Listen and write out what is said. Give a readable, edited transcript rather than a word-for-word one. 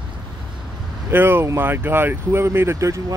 Oh my god, whoever made a dirty one.